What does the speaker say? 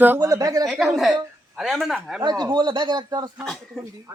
মোবাইলটা ব্যাগে রাখতে পারছ? আরে এমন না, এমন। আরে তুই মোবাইলটা ব্যাগে রাখতে পারছ না?